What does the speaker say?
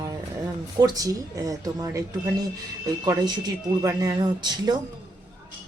করছি তোমার একটুখানি ওই কড়াইশুটির পুর বানানো ছিল।